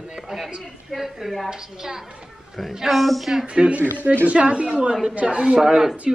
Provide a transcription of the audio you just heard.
I think it's Kitsy, actually. Thanks. Oh, Kitsy. The chubby one. The chubby one got two.